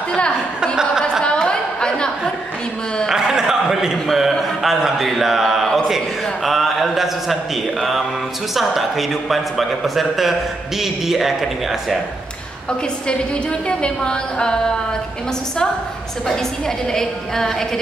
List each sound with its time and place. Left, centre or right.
1.2 s a sound: centre
3.1 s a sound: centre
4.3 s speech: centre
5.1 s mantra: centre
5.9 s speech: centre
8.5 s speech: centre
13.7 s a woman's voice: centre
16.3 s a woman's voice: centre